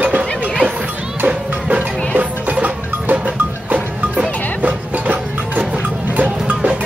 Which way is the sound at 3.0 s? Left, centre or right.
Right.